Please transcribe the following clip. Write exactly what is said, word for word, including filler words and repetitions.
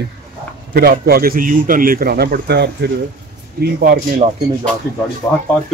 फिर आपको आगे से यू टर्न लेकर आना पड़ता है और फिर ग्रीन पार्क में इलाके में जाके गाड़ी बाहर पार्क।